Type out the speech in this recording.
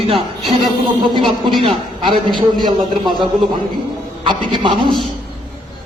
না, সেটার কোনো প্রতিবাদ করি না। আর দেশে অলি আল্লাহদের মাজারগুলো ভাঙ্গি। আপনি কি মানুষ?